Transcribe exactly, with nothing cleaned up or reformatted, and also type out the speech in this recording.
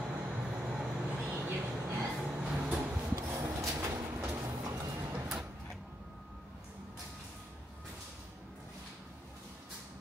문이 열립니다.